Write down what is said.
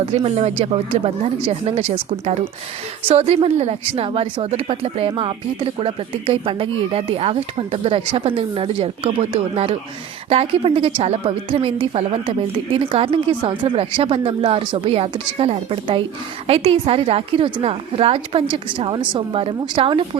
సోదరిమణుల మధ్య పవిత్ర బంధానికి చిహ్నంగా చేసుకుంటారు. సోదరిమణుల రక్షణ, వారి సోదరి పట్ల ప్రేమ, ఆప్యాయతలు కూడా ప్రతీకగా ఈ పండుగ ఈ ఏడాది ఆగస్టు 19 రక్షాబంధన్ నాడు జరుపుకోబోతూ ఉన్నారు. రాఖీ పండుగ చాలా పవిత్రమైనది, ఫలవంతమైనది. దీని కారణంగా ఈ సంవత్సరం రక్షాబంధంలో 6 శుభ యాదృచ్ఛికాలు ఏర్పడతాయి. అయితే ఈసారి రాఖీ రోజున రాజ్ పంచక్ శ్రావణ సోమవారము, శ్రావణ.